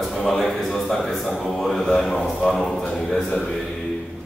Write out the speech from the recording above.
Smo imali neke izostanke, sam govorio da imamo stvarno unutarnjih rezervi i